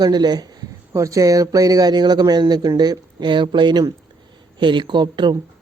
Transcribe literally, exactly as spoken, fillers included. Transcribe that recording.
കണ്ടില്ലേ, കുറച്ച് എയർപ്ലെയിൻ കാര്യങ്ങളൊക്കെ മേലെ നിൽക്കുന്നുണ്ട്. എയർപ്ലെയിനും ഹെലികോപ്റ്ററും.